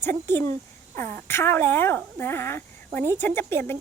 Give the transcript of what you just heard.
ฉันกิน ข้าวแล้วนะคะวันนี้ฉันจะเปลี่ยนเป็น